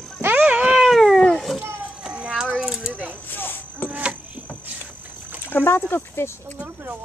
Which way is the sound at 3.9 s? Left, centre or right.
Right.